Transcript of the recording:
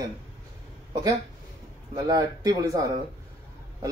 Okay, നല്ല അടിപൊളി സാധനമാണ്.